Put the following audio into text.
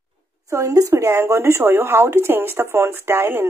So in this video I am going to show you how to change the font style in